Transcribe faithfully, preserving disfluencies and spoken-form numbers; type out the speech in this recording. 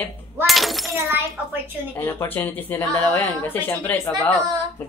Once in a life opportunity. And opportunities nilang dalawa yan. Kasi syempre, opportunities na trabaho. to.